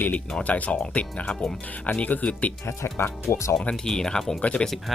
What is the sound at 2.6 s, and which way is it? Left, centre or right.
Speech, left.